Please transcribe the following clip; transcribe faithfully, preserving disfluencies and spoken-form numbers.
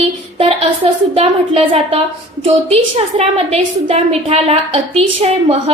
तर असं सुद्धा म्हटलं जातं, ज्योतिषशास्त्रामध्ये सुद्धा मिठाला अतिशय महत्व.